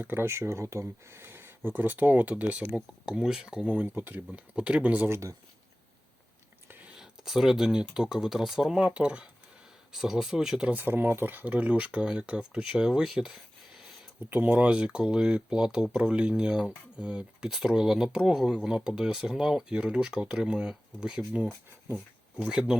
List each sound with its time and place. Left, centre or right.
0.0 s speech: right
0.3 s speech: right
2.7 s speech: centre
3.8 s speech: right
4.3 s speech: centre
7.0 s speech: centre
10.7 s speech: right; by 13.8 s centre
14.3 s speech: right
14.7 s speech: centre